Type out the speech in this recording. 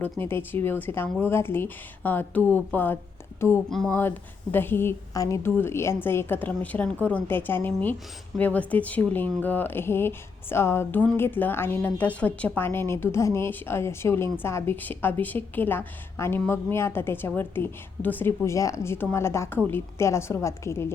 त्याची व्यवस्थित आंघोळ घातली. तूप, मध, दही आणि दूध यांचं एकत्र मिश्रण करून त्याच्याने मी व्यवस्थित शिवलिंग हे धुवून घेतलं आणि नंतर स्वच्छ पाण्याने, दुधाने शिवलिंगचा अभिषेक केला आणि मग मी आता त्याच्यावरती दुसरी पूजा जी तुम्हाला दाखवली त्याला सुरुवात केलेली.